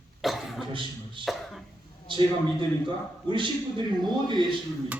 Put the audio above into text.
결심을 했어요. 제가 믿으니까 우리 식구들이 모두 예수를 믿고.